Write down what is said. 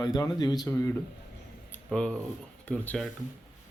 ഇതാണ് ജീവിച്ച വീട്. അപ്പോൾ തീർച്ചയായിട്ടും.